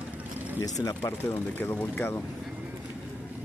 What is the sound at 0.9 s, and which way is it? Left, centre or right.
Speech, left.